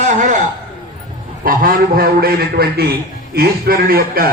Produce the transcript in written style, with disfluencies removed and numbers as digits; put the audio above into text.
హర మహానుభావుడైనటువంటి ఈశ్వరుని యొక్క.